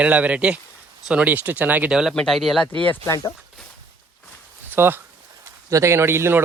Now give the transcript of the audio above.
Kerala variety. So ನೋಡಿ, ಎಷ್ಟು ಚೆನ್ನಾಗಿ ಡೆವಲಪ್ಮೆಂಟ್ ಆಗಿದೆ. ಎಲ್ಲ 3 years plant. So ಜೊತೆಗೆ ನೋಡಿ, ಇಲ್ಲಿ.